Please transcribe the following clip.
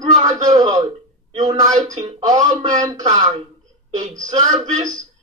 Brotherhood, uniting all mankind in service.